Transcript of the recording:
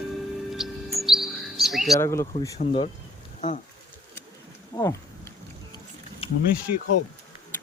এই পেয়ারাগুলো খুবই সুন্দর। হ্যাঁ, ও মিষ্টি খুব।